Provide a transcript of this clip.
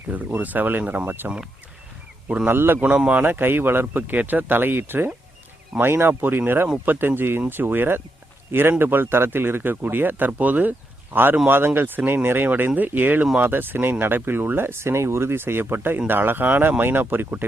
ஒரு செவலை நிற மச்சமும் ஒரு நல்ல குணமான கை வளர்ப்புக்கேற்ற தலையீற்று மைனா பொறி நிற 35 இன்ச்சு உயர 2 பல் தரத்தில் இருக்கக்கூடிய தற்போது 6 மாதங்கள் சினை நிறைவடைந்து 7 மாத சினை நடப்பில் உள்ள சினை உறுதி செய்யப்பட்ட இந்த அழகான மைனாப்பொறி குட்டை.